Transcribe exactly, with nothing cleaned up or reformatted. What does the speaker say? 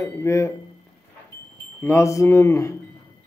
Ve Nazlı'nın.